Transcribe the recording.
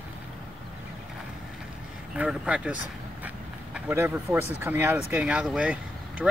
In order to practice whatever force is coming at us getting out of the way.